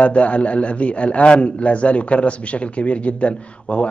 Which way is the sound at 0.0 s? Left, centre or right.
Left.